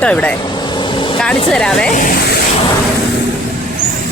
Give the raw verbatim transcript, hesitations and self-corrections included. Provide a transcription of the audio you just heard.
ഇവിടെ കാണിച്ചു തരാവേ.